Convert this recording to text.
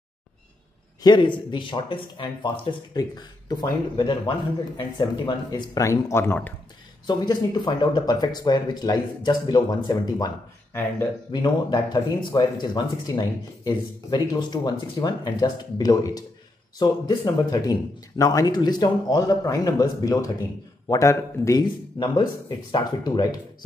Here is the shortest and fastest trick to find whether 171 is prime or not. So we just need to find out the perfect square which lies just below 171. And we know that 13 square, which is 169, is very close to 161 and just below it. So this number 13. Now I need to list down all the prime numbers below 13. What are these numbers? It starts with 2, right?